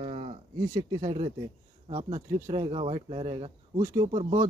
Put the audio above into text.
Insecticide रहते हैं, अपना थ्रिप्स रहेगा, वाइट फ्लाई रहेगा, उसके ऊपर बहुत।